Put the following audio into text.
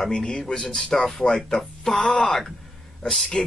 I mean, he was in stuff like The Fog, Escape